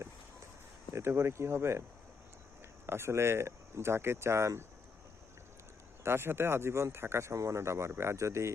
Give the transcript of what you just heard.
এতে করে কি হবে, আসলে যাকে চান তার সাথে আজীবন থাকার সম্ভাবনাটা বাড়বে। আর যদি